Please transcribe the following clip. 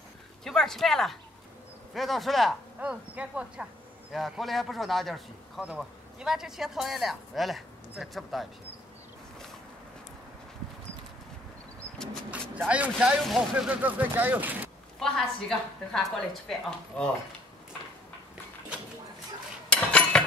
就玩吃饭了。饭到熟了。哦，该过去。哎呀，过来还不少拿点水，靠着我。你把这钱掏下来。来了，你才这么大一瓶。加油加油，跑，快快快快加油！放下洗个，等下过来吃饭啊。哦。